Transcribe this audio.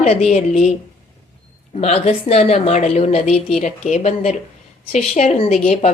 ನದಿಯಲ್ಲಿ ಮಾಘಸ್ನಾನ ಮಾಡಲು ನದಿ ತೀರಕ್ಕೆ ಬಂದರು. ಶಿಷ್ಯರೊಂದಿಗೆ.